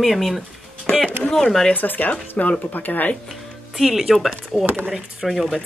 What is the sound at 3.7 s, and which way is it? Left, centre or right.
Speech, centre.